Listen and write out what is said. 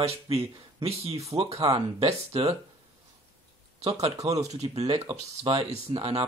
Beispiel Michi Furkan, Beste. Zockt grad Call of Duty Black Ops 2, ist in einer